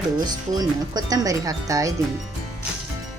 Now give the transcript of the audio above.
2 spoon ಕೊತ್ತಂಬರಿ ಹಾಕ್ತಾ ಇದ್ದೀನಿ.